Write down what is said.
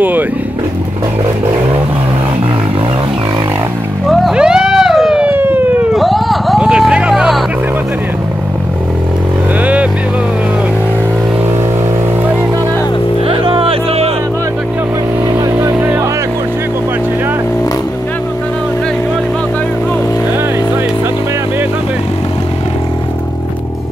Foi. Não desliga a bola, tá sem bateria. Ê, piloto! Aí, galera! É nóis, é nóis aqui, ó, mais dois aí, ó. Bora curtir, compartilhar. Se inscreve no canal André Júnior e Valtair Blue. É isso aí, Sandro 66 também.